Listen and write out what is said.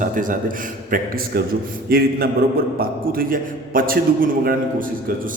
સાથે સાથે પ્રેક્ટિસ કરજો. એ રીતના બરોબર પાક્કું થઈ જાય પછી દુગુન વગાડવાની કોશિશ કરજો.